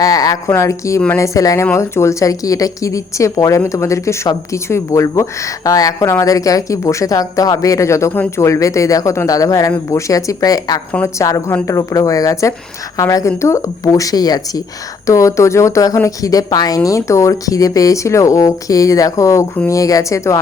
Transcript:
এখন আর কি মানে স্যালাইনের মতো চলছে আর কি। এটা কি দিচ্ছে পরে আমি তোমাদেরকে সব কিছুই বলবো। এখন আমাদেরকে আর কি বসে থাকতে হবে, এটা যতক্ষণ চলবে। তো এই দেখো তোমার দাদাভাই আর আমি বসে আছি, প্রায় এখনও 4 ঘন্টার উপরে হয়ে গেছে, আমরা কিন্তু বসেই আছি। তো তোজো তো এখনও খিদে পায়নি, তো ওর খিদে পেয়েছিল, ও খেয়ে দেখো ঘুমিয়ে গেছে। তো।